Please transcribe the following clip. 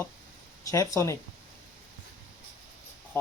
เชฟโซนิค